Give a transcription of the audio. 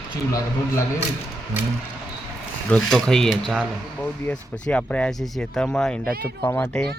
કેવું લાગે? રોજ લાગે એવું. રોજ તો ખાઈએ, ચાલે. બહુ દિવસ પછી આપણે આવ્યા છીએ ખેતરમાં ઈંડા ચોપવા માટે.